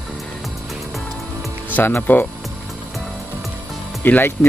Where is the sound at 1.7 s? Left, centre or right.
Left.